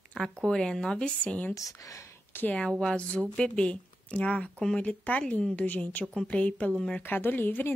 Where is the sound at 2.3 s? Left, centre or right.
Left.